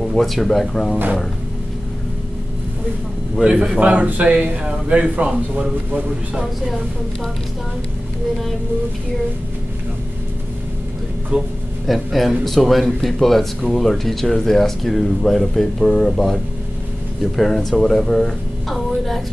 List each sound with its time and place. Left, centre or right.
0.0 s speech: centre
3.4 s a man's voice: centre
11.3 s speech: right
11.8 s speech: centre
17.4 s speech: centre